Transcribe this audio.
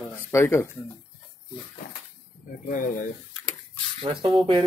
Spiker. वैसे तो वो पेयर।